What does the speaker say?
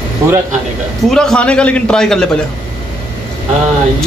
पूरा खाने का, पूरा खाने का, लेकिन ट्राई कर ले पहले। हाँ।